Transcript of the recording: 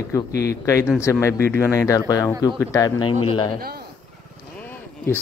क्योंकि कई दिन से मैं वीडियो नहीं डाल पाया हूँ क्योंकि टाइम नहीं मिल रहा है। इस।